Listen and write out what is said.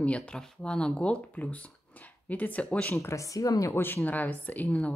Метров. Lana Gold Plus. Видите, очень красиво, мне очень нравится именно.